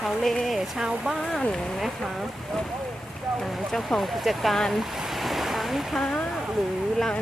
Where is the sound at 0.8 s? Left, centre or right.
Centre.